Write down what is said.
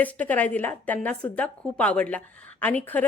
Taste करायला दिला, त्यांना सुद्धा खूप आवडला. आणि खरं.